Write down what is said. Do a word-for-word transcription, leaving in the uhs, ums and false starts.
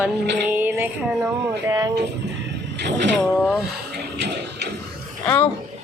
วันนี้นะคะน้องหมูแดง โอ้โห เอา